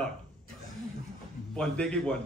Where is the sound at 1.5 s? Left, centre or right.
Centre.